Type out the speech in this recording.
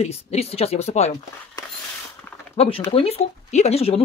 Рис. Рис сейчас я высыпаю в обычную такую миску. И, конечно же, его нужно